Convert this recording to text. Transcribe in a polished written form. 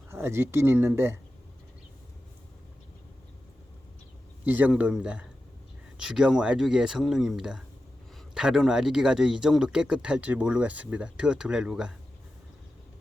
아직 있긴 있는데 이 정도입니다. 주경 와류기의 성능입니다. 다른 와류기 가지고 이 정도 깨끗할지 모르겠습니다. 트러틀 밸브가.